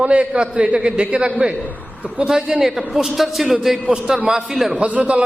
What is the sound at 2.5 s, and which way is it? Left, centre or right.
Speech, centre.